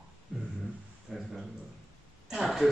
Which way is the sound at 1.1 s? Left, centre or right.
Centre.